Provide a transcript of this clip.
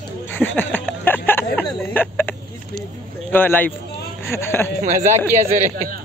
Live. मजाक किया sir.